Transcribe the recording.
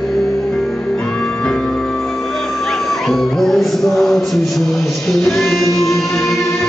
Heureusement tu changes tout.